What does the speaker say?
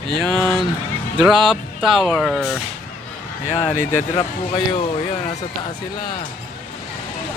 Ayan, drop tower. Ayan, ida-drop po kayo. Ayan, nasa taas sila.